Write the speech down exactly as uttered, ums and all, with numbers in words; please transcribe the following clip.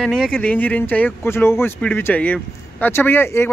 नहीं है कि रेंज ही रेंज चाहिए, कुछ लोगों को स्पीड भी चाहिए। अच्छा भैया एक।